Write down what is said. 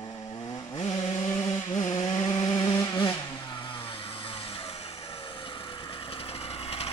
(no speech)